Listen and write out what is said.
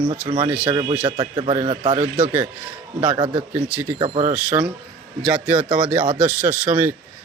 মুসলমান হিসাবে বসে থাকতে পারি না। তার উদ্যোগে ঢাকা দক্ষিণ সিটি কর্পোরেশন জাতীয়তাবাদী আদর্শ শ্রমিক।